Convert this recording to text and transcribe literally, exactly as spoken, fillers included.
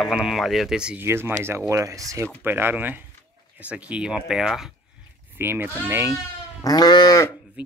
Tava na mamadeira até esses dias, mas agora se recuperaram, né? Essa aqui é uma P A, fêmea também.